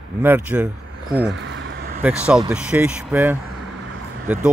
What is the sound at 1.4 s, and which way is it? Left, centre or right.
Vehicle, right.